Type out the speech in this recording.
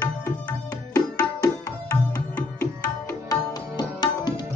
(no speech)